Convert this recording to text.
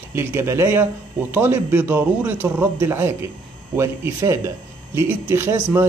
للجبلاية، وطالب بضرورة الرد العاجل والإفادة لاتخاذ ما